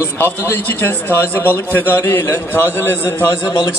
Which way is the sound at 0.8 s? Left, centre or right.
Left.